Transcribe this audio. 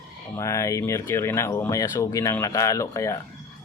May mercury na o may asugi nang nakahalo kaya.